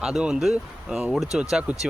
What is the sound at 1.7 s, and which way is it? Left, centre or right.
Speech, right.